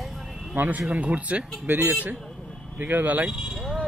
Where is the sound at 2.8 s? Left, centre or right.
Right.